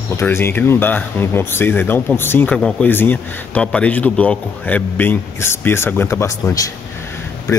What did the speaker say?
Motorzinho aqui não dá 1.6, aí dá 1.5, alguma coisinha. Então a parede do bloco é bem espessa, aguenta bastante.